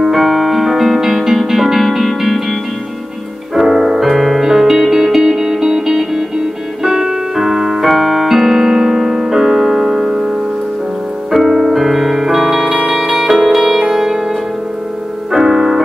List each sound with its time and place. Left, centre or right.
0.0 s music: centre
3.5 s music: centre
11.4 s piano: centre
11.7 s music: centre
15.3 s music: centre